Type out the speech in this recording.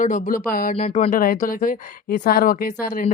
డబ్బులు పడినటువంటి రైతులకు ఈసారి ఒకేసారి 2.